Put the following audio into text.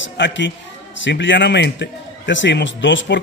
Aquí, simple y llanamente, decimos 2 por